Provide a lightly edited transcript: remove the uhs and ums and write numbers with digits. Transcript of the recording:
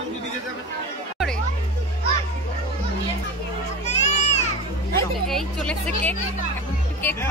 এই চলে এসেছে কেক, এখন একটু কেক।